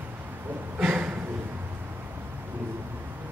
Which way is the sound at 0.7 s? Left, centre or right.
Right.